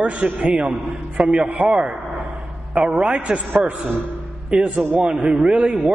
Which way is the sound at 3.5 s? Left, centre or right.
Right.